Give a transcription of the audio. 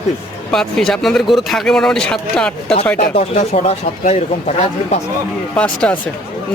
5 piece. আপনাদের গরু থাকে মোটামুটি 7টা, 8টা, 6টা, 10টা, 6টা, 7টা এরকম থাকে। আজকে 5টা। 5টা আছে।